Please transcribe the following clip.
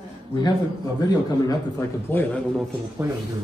We have a video coming up, if I can play it. I don't know if it'll play on here.